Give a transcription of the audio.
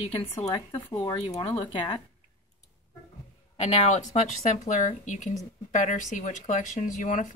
You can select the floor you want to look at. And now it's much simpler. You can better see which collections you want to